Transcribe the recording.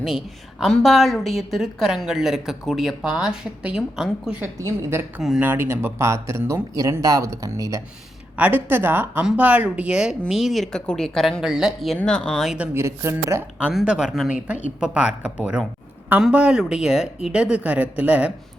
அம்பாளுடைய திருக்கரங்களில் இருக்கக்கூடிய பாசத்தையும் அங்குஷத்தையும் இதற்கு முன்னாடி நம்ம பார்த்துருந்தோம் இரண்டாவது கண்ணியில். அடுத்ததாக அம்பாளுடைய மீதி இருக்கக்கூடிய கரங்களில் என்ன ஆயுதம் இருக்குன்ற அந்த வர்ணனை தான் இப்போ பார்க்க போகிறோம். அம்பாளுடைய இடது கரத்தில்